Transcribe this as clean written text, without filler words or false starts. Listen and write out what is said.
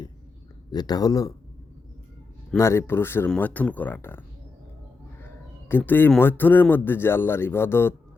যেটা হলো নারী পুরুষের মৈথুন করাটা। কিন্তু এই মৈথুনের মধ্যে যে আল্লাহর ইবাদত,